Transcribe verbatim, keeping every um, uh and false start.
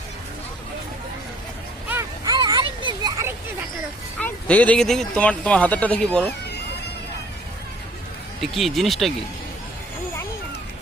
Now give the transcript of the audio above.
দেখি দেখি দেখি, তোমার তোমার হাতেরটা দেখি বড়। এটা কি জিনিসটা কি? আমি জানি না।